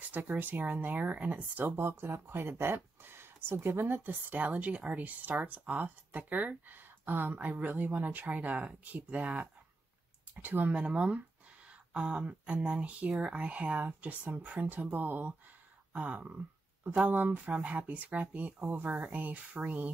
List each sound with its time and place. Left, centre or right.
0.1 s a woman's voice: right
1.8 s a woman's voice: right
10.7 s a woman's voice: centre